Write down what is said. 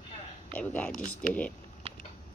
There we go, I just did it.